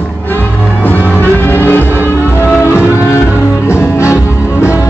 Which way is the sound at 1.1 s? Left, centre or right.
Left.